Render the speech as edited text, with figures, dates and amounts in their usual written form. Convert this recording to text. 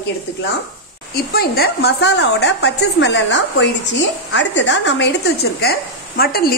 எடுத்துக்கலாம். இப்போ இந்த மசாலாவோட பச்சை ஸ்மெல் எல்லாம் போயிடுச்சு. அடுத்ததான் நம்ம எடுத்து வச்சிருக்க மட்டன்.